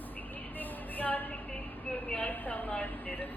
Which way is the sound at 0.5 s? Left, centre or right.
Left.